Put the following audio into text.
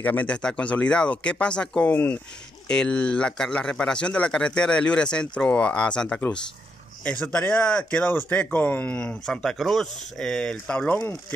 Prácticamente está consolidado. ¿Qué pasa con la reparación de la carretera de Liure Centro a Santa Cruz? Esa tarea queda usted con Santa Cruz, el tablón.